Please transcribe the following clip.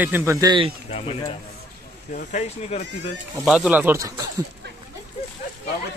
येतील पण ते. काहीच नाही करत तिथं. बाजूला थोडस.